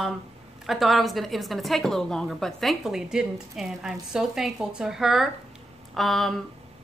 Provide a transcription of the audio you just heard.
I thought it was gonna take a little longer, but thankfully it didn't, and I'm so thankful to her.